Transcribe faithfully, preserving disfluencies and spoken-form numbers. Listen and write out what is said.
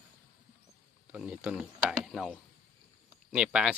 ต้นนี้ต้นนี้ตายเน่า นี่ปลา